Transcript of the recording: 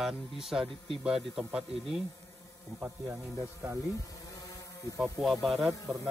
Bisa tiba di tempat ini, tempat yang indah sekali di Papua Barat.